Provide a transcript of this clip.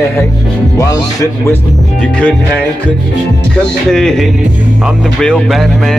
Hate while I'm sitting with you couldn't hang, couldn't compete. I'm the real Batman.